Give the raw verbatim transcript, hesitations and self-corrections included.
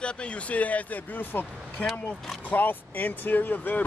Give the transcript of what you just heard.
Step in, you see it has that beautiful camel cloth interior, very